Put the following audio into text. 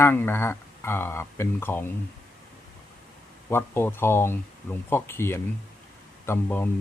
นั่งนะฮะ เป็นของวัดโพธิ์ทองหลวงพ่อเขียน ตำบล